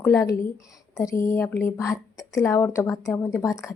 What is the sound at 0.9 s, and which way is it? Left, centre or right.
A woman's voice, left.